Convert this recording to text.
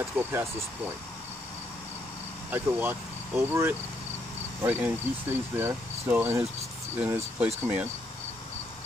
To go past this point. I could walk over it, right, and he stays there still in his place command.